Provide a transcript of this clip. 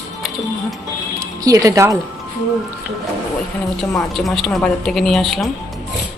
কি এটা ডাল? ও, এখানে হচ্ছে মাছ, যে মাছটা আমরা বাজার থেকে নিয়ে আসলাম।